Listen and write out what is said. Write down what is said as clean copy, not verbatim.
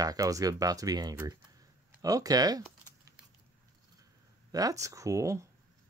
I was about to be angry. Okay. That's cool.